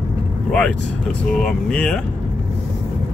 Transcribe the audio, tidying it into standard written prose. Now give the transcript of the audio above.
Right, so I'm near.